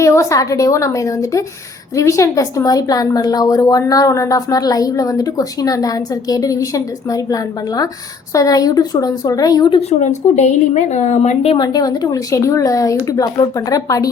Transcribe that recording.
சாட்டர்டேவோ நம்ம இதை வந்துட்டு ரிவிஷன் டெஸ்ட் மாதிரி பிளான் பண்ணலாம். ஒரு 1 hour, 1.5 hour லைவ்ல வந்துட்டு question and answer கேட்டு ரிவிஷன் டெஸ்ட் மாதிரி பிளான் பண்ணலாம். ஸோ அதை நான் யூடியூப் ஸ்டூடெண்ட்ஸ் சொல்கிறேன். யூடியூப் ஸ்டூடெண்ட்ஸ்க்கும் டெய்லியுமே மண்டே மண்டே வந்துட்டு உங்களுக்கு ஷெடியூல் யூடியூப்பில் அப்லோட் பண்ணுறேன். படி.